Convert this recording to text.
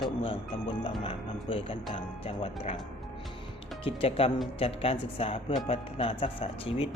ต๊ะเมือง ตำบลบางหมาก อำเภอกันตัง จังหวัดตรัง กิจกรรมจัดการศึกษาเพื่อพัฒนาทักษะชีวิต